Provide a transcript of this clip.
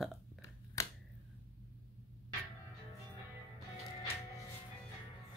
Up.